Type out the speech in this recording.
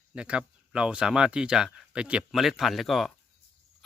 นะครับ เราสามารถที่จะไปเก็บเมล็ดพันธุ์แล้วก็